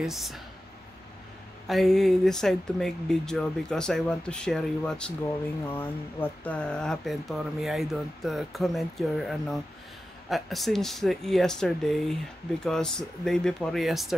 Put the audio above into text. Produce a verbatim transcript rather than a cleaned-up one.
I decide to make video because I want to share you what's going on, what uh, happened for me. I don't uh, comment your ano uh, since yesterday because day before yesterday.